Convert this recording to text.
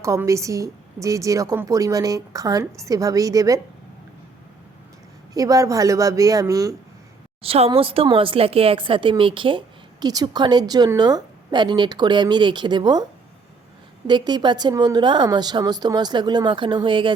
কম বেশি যে যেরকম পরিমাণে খান সেভাবেই দেবেন। এবার ভালোভাবে আমি সমস্ত মশলাকে একসাথে মেখে কিছুক্ষণের জন্য ম্যারিনেট করে আমি রেখে দেব। দেখতেই পাচ্ছেন বন্ধুরা, আমার সমস্ত মশলাগুলো মাখানো হয়ে গেছে।